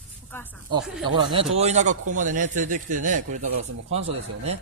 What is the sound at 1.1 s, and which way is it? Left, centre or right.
A man's voice, centre.